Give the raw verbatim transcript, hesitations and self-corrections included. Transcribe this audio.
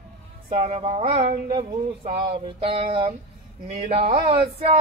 सर्वांगभूषावृतां नीलास्या।